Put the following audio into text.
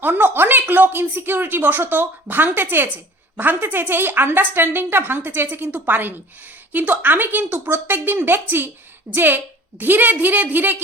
অন্য অনেক লোক ইনসিকিউরিটি বশত ভাঙতে চেয়েছে, এই আন্ডারস্ট্যান্ডিংটা ভাঙতে চেয়েছে, কিন্তু পারেনি। কিন্তু আমি কিন্তু প্রত্যেক দিন দেখছি যে ধীরে ধীরে ধীরে।